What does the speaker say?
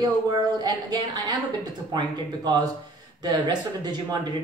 Real world. And again, I am a bit disappointed because the rest of the Digimon didn't